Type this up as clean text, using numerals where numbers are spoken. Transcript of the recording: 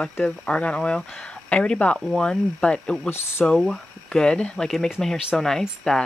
Collective Argan Oil. I already bought one, but it was so good. Like, it makes my hair so nice that